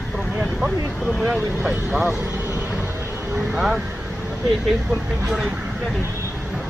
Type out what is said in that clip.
Mo yan. Parehistro mo yan with sidecar. Ha? Kasi change configuration yan eh.